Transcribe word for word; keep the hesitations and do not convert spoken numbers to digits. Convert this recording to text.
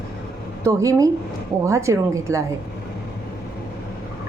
तोही मी उभा चिरून घेतला आहे.